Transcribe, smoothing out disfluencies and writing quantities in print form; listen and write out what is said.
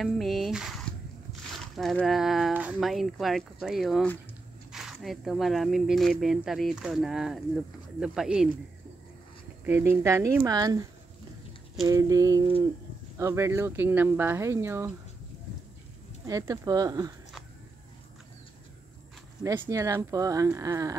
Me para ma-inquire ko kayo. Ito, maraming binebenta rito na lupain. Pwedeng taniman, pwedeng overlooking ng bahay nyo. Ito po. Best nyo lang po ang